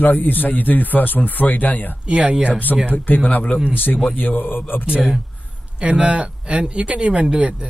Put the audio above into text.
Like you say, you do your first one free, don't you? Yeah. So some people have a look and see what you're up to. Yeah. And you can even do it.